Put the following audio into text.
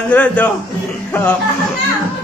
100, oh.